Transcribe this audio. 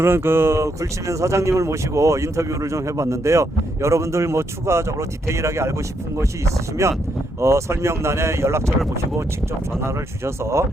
오늘은 그 굴치면 사장님을 모시고 인터뷰를 좀 해봤는데요. 여러분들 뭐 추가적으로 디테일하게 알고 싶은 것이 있으시면 설명란에 연락처를 보시고 직접 전화를 주셔서.